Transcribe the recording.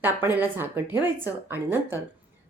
आपण याला झाकण ठेवायचं आणि नंतर.